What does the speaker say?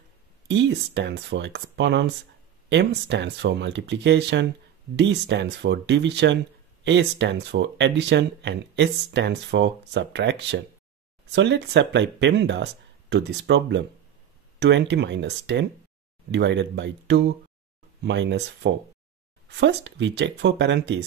E stands for exponents, M stands for multiplication, D stands for division, A stands for addition, and S stands for subtraction. So let's apply PEMDAS to this problem. 20 minus 10 divided by 2 minus 4. First, we check for parentheses.